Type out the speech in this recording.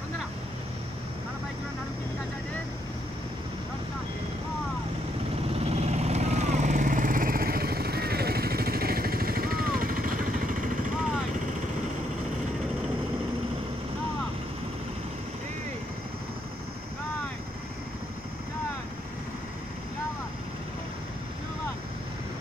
తొందర తల పైకి చూడండి, నడుము కిందికి వచ్చండి. 1 2 3 4 5 6 7 8 9 10 11 12.